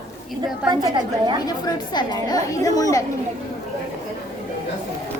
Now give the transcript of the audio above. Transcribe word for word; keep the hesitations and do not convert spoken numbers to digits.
ಇದು ಪಂಚಕಜ್ಜಾಯ. ಇದು fruit salad, ಇದು ಮುಂಡಕ್ಕಿ.